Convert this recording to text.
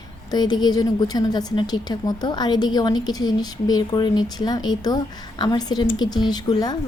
তো এদিকে এই জন্য গুছানো যাচ্ছে না ঠিকঠাক মতো। আর এদিকে অনেক কিছু জিনিস বের করে নিচ্ছিলাম। এই তো আমার সিরামিকের জিনিসগুলা।